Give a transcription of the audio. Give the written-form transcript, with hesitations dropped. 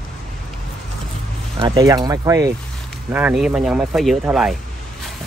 อาจจะยังไม่ค่อย หน้านี้มันยังไม่ค่อยเยอะเท่าไหร่